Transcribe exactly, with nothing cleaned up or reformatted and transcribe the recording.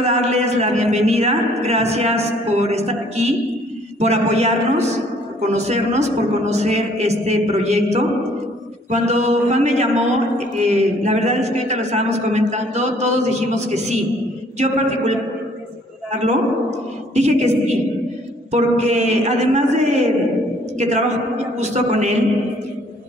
Darles la bienvenida, gracias por estar aquí, por apoyarnos, por conocernos, por conocer este proyecto. Cuando Juan me llamó, eh, la verdad es que ahorita lo estábamos comentando, todos dijimos que sí. Yo particularmente, sin dudarlo, dije que sí, porque además de que trabajo muy a gusto con él,